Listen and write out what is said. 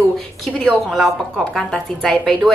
ดูคลิปวิดีโอของเราประกอบการตัดสินใจไปด้วย